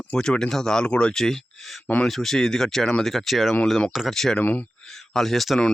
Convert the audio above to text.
కూర్చోబెట్టిన తర్వాత వాళ్ళు కూడా వచ్చి మమ్మల్ని చూసి ఇది కట్ చేయడం, అది కట్ చేయడము, లేదా మొక్కలు కట్ చేయడము వాళ్ళు చేస్తూనే.